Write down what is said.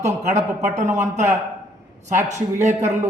మొత్తం కడప పట్టణం అంతా సాక్షి విలేకరులు.